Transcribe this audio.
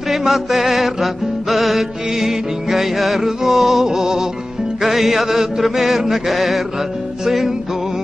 Trema a terra, daqui ninguém arredou. Quem há de tremer na guerra, sendo